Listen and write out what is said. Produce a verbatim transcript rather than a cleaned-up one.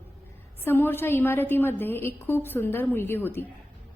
समोरच्या इमारतीमध्ये एक खूप सुंदर मुलगी होती.